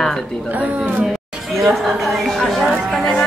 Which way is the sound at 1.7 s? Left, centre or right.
Centre.